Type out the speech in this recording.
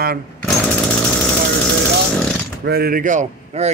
On. Fires right up, ready to go. All right.